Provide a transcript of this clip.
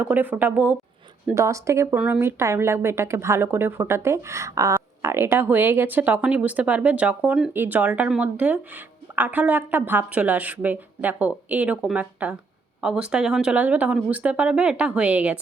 করে ফোটাবো। 10 থেকে 15 মিনিট টাইম লাগবে এটাকে ভালো করে ফোটাতে। আর এটা হয়ে গেছে তখনই বুঝতে পারবে যখন এই জলটার মধ্যে আঠালো একটা ভাব চলে আসবে। দেখো, এইরকম একটা অবস্থায় যখন চলে আসবে তখন বুঝতে পারবে এটা হয়ে গেছে।